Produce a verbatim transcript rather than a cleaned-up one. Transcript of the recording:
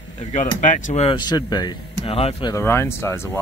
They've got it back to where it should be. Now hopefully the rain stays away.